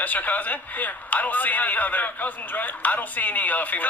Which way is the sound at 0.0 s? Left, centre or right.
Left.